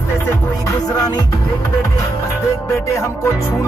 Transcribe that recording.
से कोई गुजरा नहीं। देख बेटे, बस देख बेटे, हमको छू।